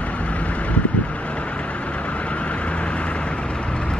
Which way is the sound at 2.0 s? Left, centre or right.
Left.